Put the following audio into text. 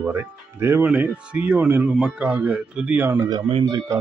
வரை. தேவனே, சீயோனில் உமக்காக துதியானது அமைந்து.